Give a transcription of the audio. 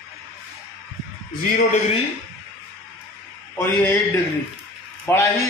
0 degree और ये 8 degree. बड़ा ही।